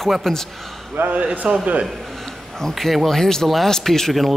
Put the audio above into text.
Weapons. Well, it's all good. Okay, well, here's the last piece we're going to